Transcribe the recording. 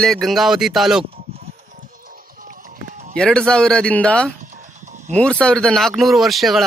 ಗಂಗಾವತಿ ತಾಲೂಕು. 2000ದಿಂದ 3400 ವರ್ಷಗಳ.